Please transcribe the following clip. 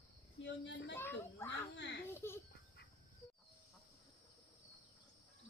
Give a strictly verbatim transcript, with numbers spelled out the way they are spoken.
Siêu nhân mất chủng nóng à.